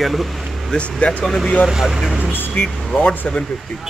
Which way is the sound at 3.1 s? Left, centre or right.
Left.